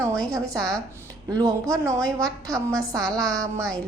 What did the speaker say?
น้อยค่ะพี่จ๋าหลวงพ่อน้อยวัดธรรมศาลาใหม่